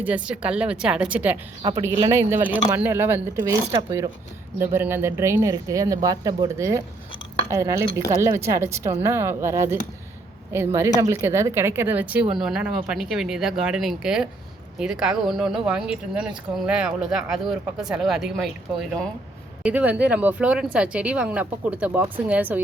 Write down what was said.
Just கல்லை வச்சு அடைச்சிட்டேன். அப்படி இல்லைன்னா இந்த வழியாக மண்ணெல்லாம் வந்துட்டு வேஸ்ட்டாக போயிடும். இந்த பாருங்க, அந்த ட்ரெயின் இருக்குது, அந்த பாத் போடுது. அதனால் இப்படி கல்லை வச்சு அடைச்சிட்டோம்னா வராது. இது மாதிரி நம்மளுக்கு ஏதாவது கிடைக்கிறத வச்சு ஒன்று ஒன்றா நம்ம பண்ணிக்க வேண்டியதாக கார்டனிங்க்கு. இதுக்காக ஒன்று ஒன்று வாங்கிட்டு இருந்தோம்னு வச்சுக்கோங்களேன், அவ்வளோதான். அது ஒரு பக்கம் செலவு அதிகமாகிட்டு போயிடும். இது வந்து நம்ம ஃப்ளோரன்ஸா செடி வாங்கினப்போ கொடுத்த பாக்ஸுங்க. ஸோ.